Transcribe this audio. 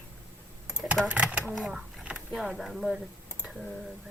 Tekrar Allah. Ya ben böyle tövbe.